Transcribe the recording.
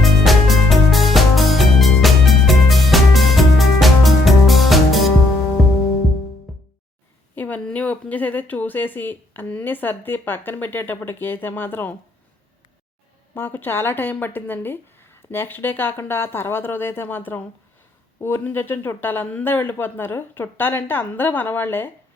ఇవన్నీ ఓపెన్ చేసి అయితే చూసేసి అన్నీ సర్ది పక్కన పెట్టేటప్పటికి అయితే మాత్రం మాకు చాలా టైం పట్టిందండి. నెక్స్ట్ డే కాకుండా ఆ తర్వాత రోజు అయితే మాత్రం ఊరి నుంచి వచ్చిన చుట్టాలు అందరూ వెళ్ళిపోతున్నారు. చుట్టాలంటే అందరూ మనవాళ్ళే.